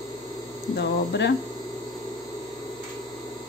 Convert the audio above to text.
Dobra.